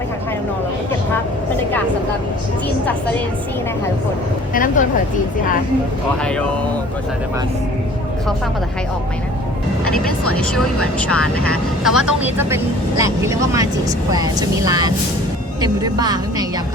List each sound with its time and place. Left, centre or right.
4.5 s speech: left
6.2 s speech: centre
10.3 s speech: centre